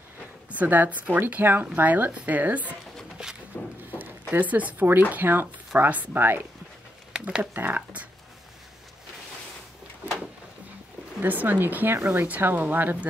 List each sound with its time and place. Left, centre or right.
0.5 s speech: right
3.2 s a sound: centre
4.3 s speech: right
5.8 s speech: right
6.1 s speech: right
7.1 s a sound: centre
7.5 s speech: right
11.1 s speech: right